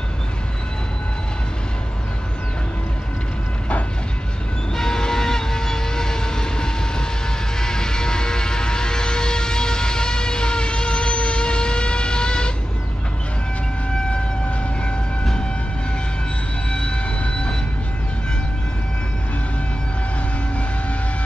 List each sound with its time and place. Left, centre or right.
4.7 s train: centre
7.5 s music: centre
16.7 s vehicle: left